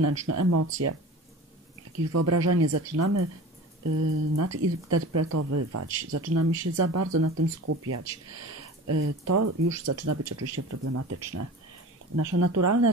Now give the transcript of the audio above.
Wewnętrzne emocje, jakieś wyobrażenie zaczynamy nadinterpretowywać, zaczynamy się za bardzo na tym skupiać. To już zaczyna być oczywiście problematyczne. Nasze naturalne